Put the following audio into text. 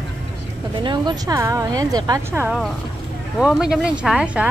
Ở bên nó có chả, hiện giờ cá chả. Ô, mới dám lên trái sao?